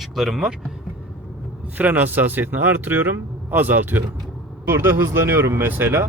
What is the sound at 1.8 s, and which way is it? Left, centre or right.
Speech, right.